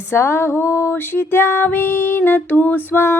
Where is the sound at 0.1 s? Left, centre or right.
Left.